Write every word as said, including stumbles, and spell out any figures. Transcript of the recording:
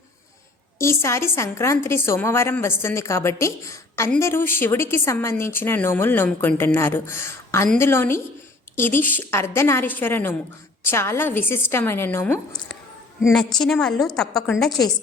ఈసారి సంక్రాంతి సోమవారం వస్తుంది కాబట్టి అందరూ శివుడికి సంబంధించిన నోములు నోముకుంటున్నారు. అందులోని ఇది అర్ధనారీశ్వర నోము, చాలా విశిష్టమైన నోము. నచ్చిన వాళ్ళు తప్పకుండా చేసుకో.